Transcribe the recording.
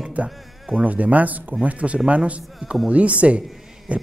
Con los demás, con nuestros hermanos, y como dice el